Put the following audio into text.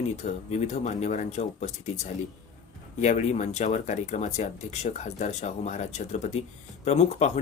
इथं विविध मान्यवरांच्या उपस्थितीत झाली. यावेळी मंचावर कार्यक्रमाचे अध्यक्ष खासदार शाहू महाराज छत्रपती, प्रमुख पाहुणे.